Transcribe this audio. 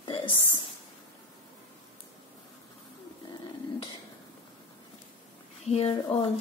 This, and here